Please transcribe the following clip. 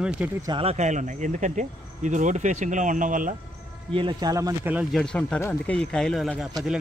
చెట్టుకి చాలా కాయలు ఉన్నాయి. ఎందుకంటే ఇది రోడ్డు ఫేసింగ్లో ఉండడం వల్ల వీళ్ళు చాలామంది పిల్లలు జడిసి ఉంటారు. అందుకే ఈ కాయలు ఇలాగ పదిలంగా.